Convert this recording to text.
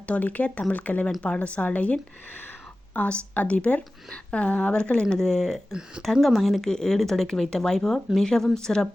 கத்தோலிக்க தமிழ் கலவன் பாடசாலையின் அதிபர் அவர்கள் எனது தங்க மகனுக்கு ஏடு தொடக்கி வைத்த வைபவம் மிகவும் சிறப்பு.